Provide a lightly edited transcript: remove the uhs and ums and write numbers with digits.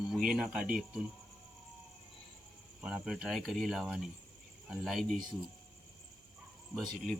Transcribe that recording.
હું એ ના કાઢી શકતો ને. પણ આપણે ટ્રાય કરીએ લાવવાની અને લાવી દઈશું, બસ એટલી.